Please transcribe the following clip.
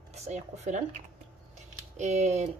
Taas ayaa ku filan.